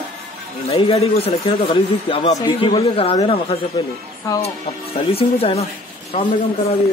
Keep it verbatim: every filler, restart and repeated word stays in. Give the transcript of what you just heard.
नई गाड़ी को सिलेक्शन तो खरीद दी, अब आप दिखी बोल के करा देना वक्त से पहले। हाँ। अब सर्विसिंग कुछ है ना, काम में काम करा दिए।